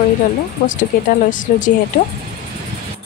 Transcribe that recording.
কৰি ল'লোঁ, বস্তুকেইটা লৈছিলোঁ যিহেতু।